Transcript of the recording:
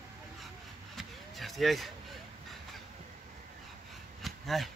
78, 9.